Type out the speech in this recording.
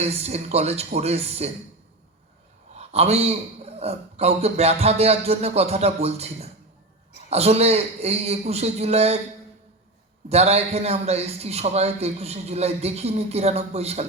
এসছেন, কলেজ করে এসছেন। আমি কাউকে ব্যথা দেওয়ার জন্য কথাটা বলছি না। আসলে এই 21শে জুলাই যারা এখানে আমরা এসছি সবাই হয়তো 21শে জুলাই দেখিনি 93 সালে।